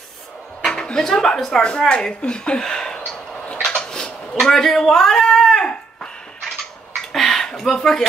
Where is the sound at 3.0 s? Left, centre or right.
Centre.